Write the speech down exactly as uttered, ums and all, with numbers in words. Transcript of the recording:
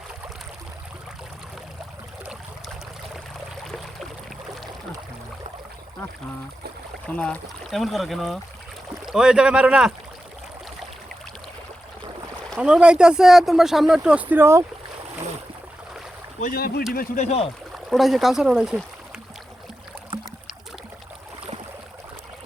শোনা, এমন করো কেন? ওই জায়গায় মারো না। অনর বাইতে আছে, তোমরা সামনে একটু অস্থির হও। ওই জায়গায় পুরি ডিমে ছুটেছ। ওড়াইছে কাউসার, ওড়াইছে।